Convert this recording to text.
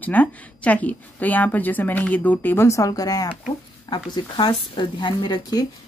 चाहिए। तो यहाँ पर जैसे मैंने ये दो टेबल सॉल्व कराए हैं आपको, आप उसे खास ध्यान में रखिए।